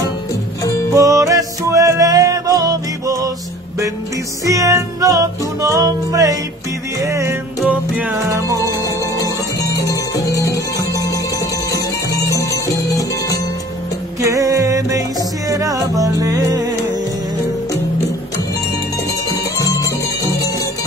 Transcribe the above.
Por eso elevo mi voz, bendiciendo tu nombre y pidiéndote amor. Que me hiciera valer.